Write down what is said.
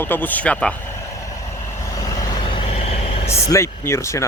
Autobus świata. Sleipnir się